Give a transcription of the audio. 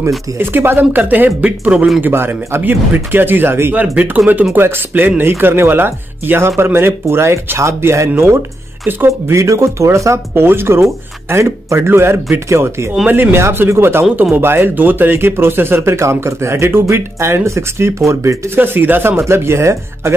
मिलती है। इसके बाद हम करते हैं बिट प्रॉब्लम के बारे में। अब ये बिट क्या चीज आ गई यार, बिट को मैं तुमको एक्सप्लेन नहीं करने वाला, यहाँ पर मैंने पूरा एक छाप दिया है नोट, इसको वीडियो को थोड़ा सा पॉज करो एंड पढ़ लो यार बिट क्या होती है। कॉमनली मैं आप सभी को बताऊं तो मोबाइल दो तरह के प्रोसेसर पर काम करते हैं, 32 bit and 64 bit. इसका सीधा सा मतलब यह है, अगर